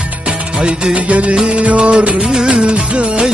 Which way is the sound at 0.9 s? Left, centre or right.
Right.